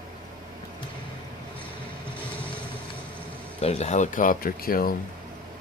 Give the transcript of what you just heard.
There's a helicopter kill.